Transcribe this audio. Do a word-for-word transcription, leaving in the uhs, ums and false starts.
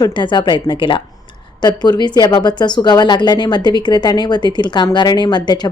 शोधण्याचा प्रयत्न केला. तत्पूर्वीच याबाबतचा सुगावा लागल्याने मद्यविक्रेत्याने व तेथील कामगाराने मद्याच्या.